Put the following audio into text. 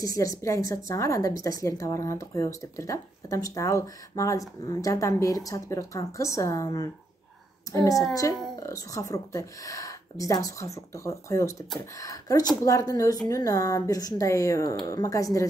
Силер пряник сатсаңар, анда биз да силердин товарыңарды коебуз дептир да. Потому что ал мага жардам берип сатып берип аткан кыз эме сатчу, сухофрукты, биз дагы сухофрукты коебуз дептир. Короче, булардын өзүнүн бир ушундай магазиндери.